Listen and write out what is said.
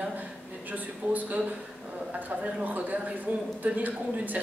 Mais je suppose que à travers leur regard, ils vont tenir compte d'une certaine